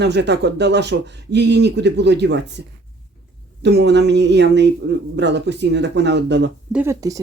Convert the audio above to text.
Вже так віддала, що її нікуди було діватися. Тому вона мені, я в неї брала постійно, так вона віддала. 9 тисяч.